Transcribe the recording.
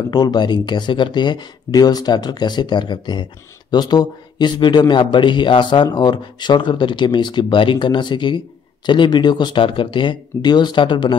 Control wiring कैसे करते हैं, ड्यूअल स्टार्टर कैसे तैयार करते हैं। दोस्तों इस वीडियो में आप बड़े ही आसान और शॉर्टकट तरीके में इसकी वायरिंग करना सीखेंगे। चलिए वीडियो को स्टार्ट करते हैं। ड्यूअल स्टार्टर बनाने।